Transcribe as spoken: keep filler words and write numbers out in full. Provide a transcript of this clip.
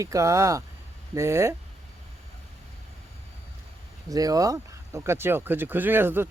그러니까 네, 보세요. 똑같죠. 그, 그 중에서도.